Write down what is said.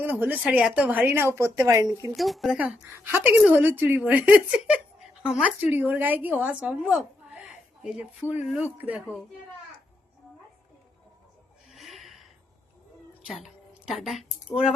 হলুদ শাড়ি এত ভারী না, ও পরতে পারেনি, কিন্তু দেখা হাতে কিন্তু হলুদ চুড়ি পরেছে। আমার চুড়ি ওর গায়ে কি হওয়া সম্ভব? এই যে ফুল লুক দেখো। চলো টাটা। ওর।